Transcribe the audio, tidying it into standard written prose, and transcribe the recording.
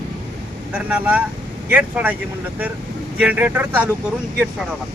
धरणाला गेट सोडायचे म्हणलं तर जनरेटर चालू करून गेट सोडावं लागतं.